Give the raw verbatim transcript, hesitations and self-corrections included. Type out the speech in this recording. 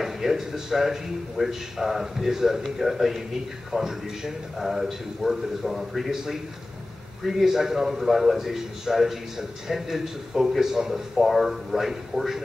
Idea to the strategy, which um, is, I think, a, a unique contribution uh, to work that has gone on previously. Previous economic revitalization strategies have tended to focus on the far right portion.